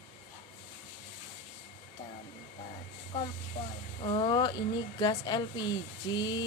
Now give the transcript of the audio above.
Tempat kompor. Oh, ini gas LPG.